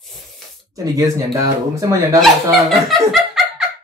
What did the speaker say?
Acha ni guess Nyandarua. Umesema Nyandarua sana.